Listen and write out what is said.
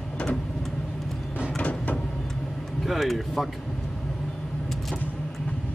Get out of here, fuck.